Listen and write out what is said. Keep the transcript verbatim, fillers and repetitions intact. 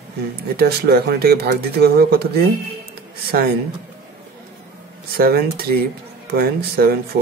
হুম এটা আসলো। এখন এটাকে ভাগ দিতে হবে কত দিয়ে? Sine seven three point seven four.